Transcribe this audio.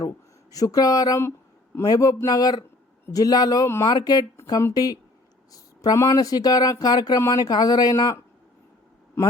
శుక్రవారం మహబూబ్నగర్ జిల్లాలో market committee ప్రమాణ స్వీకార కార్యక్రమానికి హాజరైన.